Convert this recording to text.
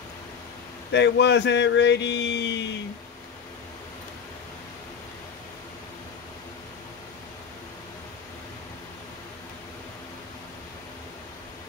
They wasn't ready.